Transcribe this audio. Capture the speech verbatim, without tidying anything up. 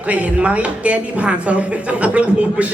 เคยเห็นไหม แกนี่ผ่านสรภูมิ